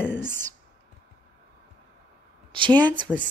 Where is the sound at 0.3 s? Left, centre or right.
Centre.